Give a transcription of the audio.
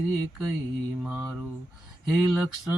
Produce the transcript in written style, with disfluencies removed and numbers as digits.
રે કઈ મારો. હે લક્ષણ.